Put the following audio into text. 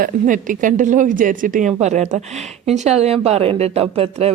നെട്ടിക്കണ്ടല്ലോ വിചാരിച്ചിട്ട് ഞാൻ പറയാത്ത. ഇൻഷാ അല്ലാ ഞാൻ പറയണ്ട കേട്ടോ. അപ്പോൾ എത്ര.